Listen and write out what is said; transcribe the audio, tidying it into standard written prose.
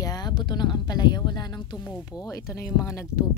Buto ng ampalaya, wala nang tumubo. Ito na yung mga nagtubo.